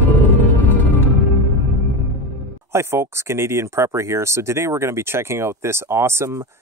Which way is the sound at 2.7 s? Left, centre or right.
Right.